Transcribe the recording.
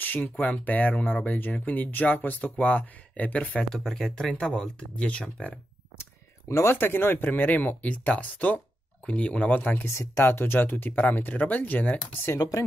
5 ampere, una roba del genere. Quindi già questo qua è perfetto perché è 30 volt, 10 ampere. Una volta che noi premeremo il tasto, quindi una volta anche settato già tutti i parametri e roba del genere, se lo premiamo